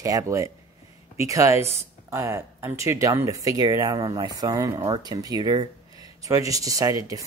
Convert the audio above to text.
Tablet because I'm too dumb to figure it out on my phone or computer, so I just decided to